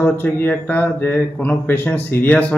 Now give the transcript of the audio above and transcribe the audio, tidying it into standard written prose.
হচ্ছে গিয়ে একটা যে কোনো পেশেন্ট সিরিয়াস।